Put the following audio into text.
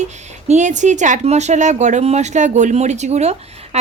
নিয়েছি চাট মশলা, গরম মশলা, গোলমরিচ গুঁড়ো।